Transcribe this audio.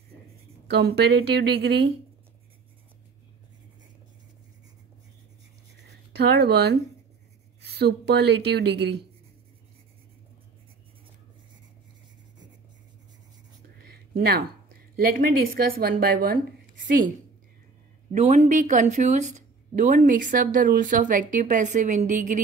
Comparative degree. Third one, superlative degree. Now, let me discuss one by one. See, don't be confused. Don't mix up the rules of active passive in degree.